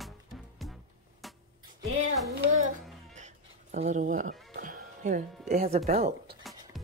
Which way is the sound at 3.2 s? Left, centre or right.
Right.